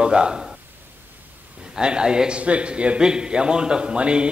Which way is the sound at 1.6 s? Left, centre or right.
Centre.